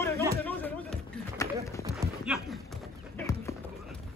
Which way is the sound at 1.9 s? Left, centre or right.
Centre.